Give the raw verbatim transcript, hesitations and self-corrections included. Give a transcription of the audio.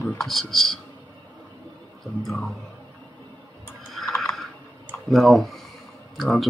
Vertices them down. Now I'll